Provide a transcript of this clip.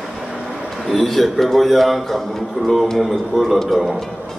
Kì í ṣe pé bóyá nǹkan burúkú ló mú mi kúrò lọ́dọ̀ wọn.